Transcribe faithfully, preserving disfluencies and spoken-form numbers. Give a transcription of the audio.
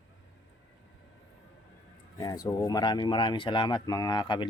Ayan, so maraming maraming salamat mga kabil.